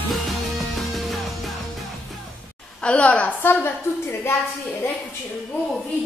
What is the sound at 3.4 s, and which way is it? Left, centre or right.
Speech, left.